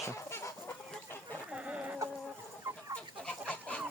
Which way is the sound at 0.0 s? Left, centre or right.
Left.